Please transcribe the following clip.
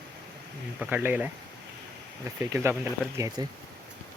पकडला गेला आहे. आता फेकेल तर आपण त्याला परत घ्यायचं आहे.